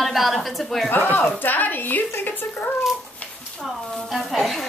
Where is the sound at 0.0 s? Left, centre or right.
Centre.